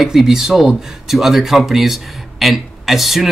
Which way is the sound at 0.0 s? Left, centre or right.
Centre.